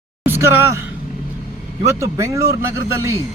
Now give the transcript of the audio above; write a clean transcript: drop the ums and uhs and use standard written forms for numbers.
ನಮಸ್ಕಾರ. ಇವತ್ತು ಬೆಂಗಳೂರು ನಗರದಲ್ಲಿ